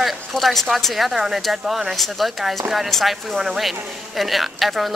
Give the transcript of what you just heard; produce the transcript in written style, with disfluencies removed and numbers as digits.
Pulled our squad together on a dead ball, and I said, look, guys, we got to decide if we want to win. And everyone